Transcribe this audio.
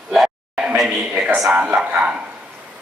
และไม่มีเอกสารหลักฐาน